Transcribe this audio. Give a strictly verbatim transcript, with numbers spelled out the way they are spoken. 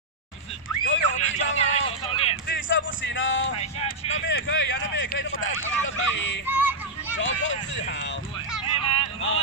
游泳的地方哦，绿色不行哦，那边也可以啊，那边也可以，那么大场地都可以，球控制好。可以吗？